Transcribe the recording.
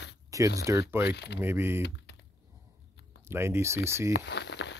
Kid's dirt bike, maybe 90 cc.